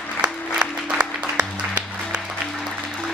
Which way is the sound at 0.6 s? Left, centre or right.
Right.